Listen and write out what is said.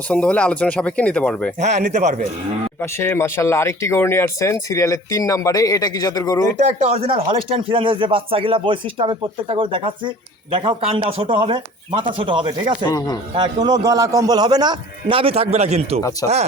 পছন্দ হলে আলোচনা সাপেক্ষে নিতে পারবে। হ্যাঁ, নিতে পারবে। পাশে মাশাআল্লাহ আরেকটি গরু নিয়ে আসছেন সিরিয়ালের 3 নম্বরে, এটা কি জাতের গরু? এটা একটা অরিজিনাল হলস্টাইন ফ্রিজিয়ানের যে বাচ্চাগুলা বৈশিষ্ট্য আমি প্রত্যেকটা করে দেখাচ্ছি, দেখাও কানটা ছোট হবে, মাথা ছোট হবে, ঠিক আছে? হ্যাঁ, কোনো গলা কম্বল হবে না, নাভি থাকবে না কিন্তু। আচ্ছা। হ্যাঁ।